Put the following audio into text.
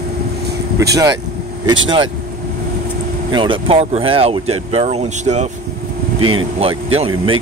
But it's not, you know, that Parker Howe with that barrel and stuff being like, they don't even make